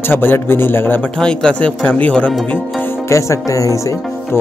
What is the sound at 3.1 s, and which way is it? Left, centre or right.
Speech, left.